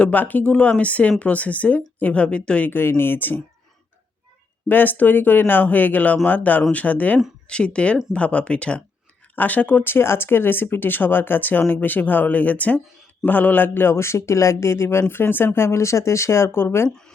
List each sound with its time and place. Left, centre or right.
0.0 s speech: left
4.7 s a man's voice: left